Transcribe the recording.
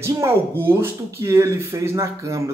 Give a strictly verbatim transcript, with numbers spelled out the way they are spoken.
De mau gosto que ele fez na Câmara.